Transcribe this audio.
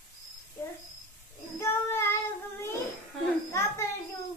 जेवण आलो का मी? कापड.